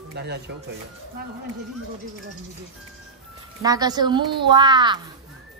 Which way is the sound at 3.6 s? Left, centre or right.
Centre.